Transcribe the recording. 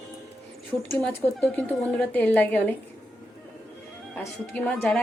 শুটকি মাছ করতেও কিন্তু বন্ধুরা তেল লাগে অনেক। আর শুটকি মাছ যারা